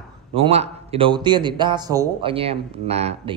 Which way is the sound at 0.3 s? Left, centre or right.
Centre.